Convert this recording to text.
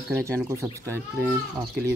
करें, चैनल को सब्सक्राइब करें। आपके लिए।